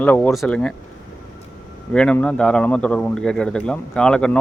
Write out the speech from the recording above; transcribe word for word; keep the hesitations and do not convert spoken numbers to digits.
நல்ல ஓர் செல்லுங்க. வேணும்னா தாராளமாக தொடர்பு கொண்டு கேட்டு எடுத்துக்கலாம். காலக்கண்ணோ.